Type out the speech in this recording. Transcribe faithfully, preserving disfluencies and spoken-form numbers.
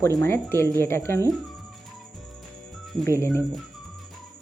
পরিমাণে তেল দিয়ে এটাকে আমি বেলে নেব।